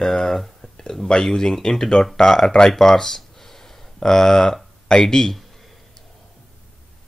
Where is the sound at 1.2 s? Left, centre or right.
Centre.